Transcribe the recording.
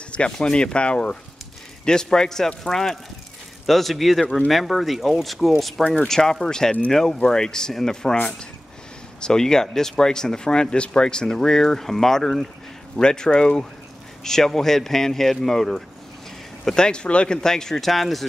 It's got plenty of power. Disc brakes up front. Those of you that remember, the old school Springer choppers had no brakes in the front. So you got disc brakes in the front, disc brakes in the rear, a modern retro shovelhead panhead motor. But thanks for looking, thanks for your time. This is